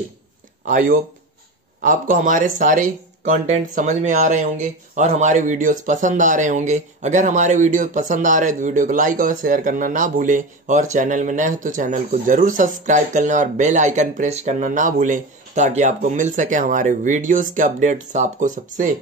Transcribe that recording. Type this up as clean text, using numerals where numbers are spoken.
I hope आपको हमारे सारे कंटेंट समझ में आ रहे होंगे और हमारे वीडियोस पसंद आ रहे होंगे। अगर हमारे वीडियो पसंद आ रहे हैं तो वीडियो को लाइक और शेयर करना ना भूलें और चैनल में नए हो तो चैनल को जरूर सब्सक्राइब करना और bell icon press करना ना भूलें ताकि आपको मिल सके हमारे वीडियोस के अपडेट्स आपको सबसे।